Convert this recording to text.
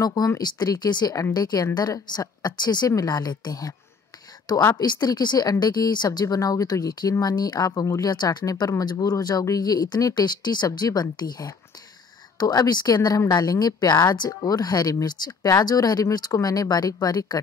को हम इस तरीके से अंडे के अंदर अच्छे से मिला लेते हैं। तो आप इस तरीके से अंडे की सब्ज़ी बनाओगे तो यकीन मानिए आप अंगुलियां चाटने पर मजबूर हो जाओगे, ये इतनी टेस्टी सब्ज़ी बनती है। तो अब इसके अंदर हम डालेंगे प्याज और हरी मिर्च। प्याज और हरी मिर्च को मैंने बारीक बारीक कट